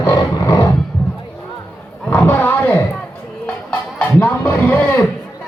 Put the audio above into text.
Number 6, number 7.